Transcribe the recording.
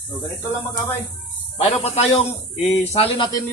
So ganito lang mga kabay. Mayroon pa tayong isali natin.